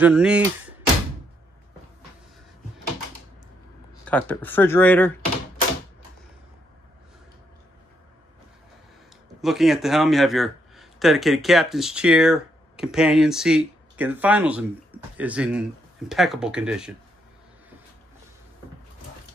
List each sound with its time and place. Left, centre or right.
0.0 s speech: centre
4.0 s speech: centre
9.4 s speech: centre